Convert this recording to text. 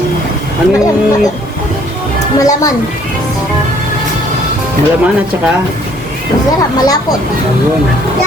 Ano yung Malaman. Malaman at saka? Masarap, malapot. Ayun.